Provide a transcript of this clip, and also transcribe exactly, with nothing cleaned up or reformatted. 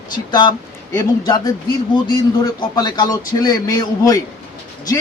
ছিটা এবং যাদের দীর্ঘদিন ধরে কপালে কালো, ছেলে মেয়ে উভয় যে।